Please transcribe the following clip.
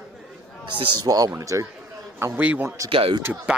Because this is what I want to do. And we want to go to